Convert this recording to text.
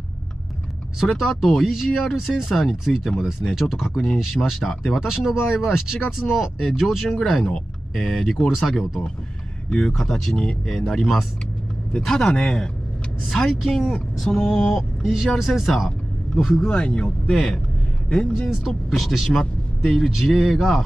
それとあと EGR センサーについてもですね、ちょっと確認しました。で、私の場合は7月の上旬ぐらいのリコール作業という形になります。で、ただね、最近その EGR センサーの不具合によってエンジンストップしてしまっている事例が